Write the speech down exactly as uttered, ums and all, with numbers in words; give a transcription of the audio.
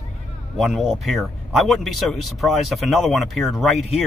One will appear. I wouldn't be so surprised if another one appeared right here.